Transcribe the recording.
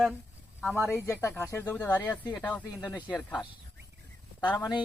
আমার এই যে একটা ঘাসের জমিতে দাঁড়িয়ে আছি, এটা হচ্ছে ইন্দোনেশিয়ার ঘাস। তার মানে।